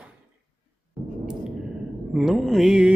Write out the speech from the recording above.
Ну і.